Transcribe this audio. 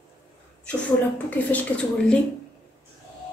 شوفوا la peau كيفاش كتولي.